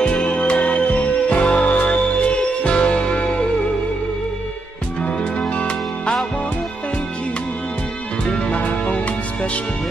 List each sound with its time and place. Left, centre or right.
0.0 s music: centre
5.4 s music: centre
8.3 s music: left